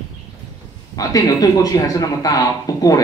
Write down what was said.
啊，电流对过去还是那么大哦，不过呢。